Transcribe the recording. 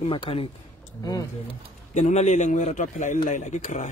Mechanic. Then ho na le e lengwe e ratwa phela e llaela ke crush.